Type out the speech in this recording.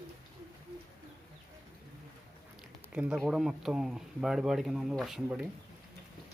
కింద కూడా మొత్తం బాడి బాడి కింద ఉంది వర్షం పడి.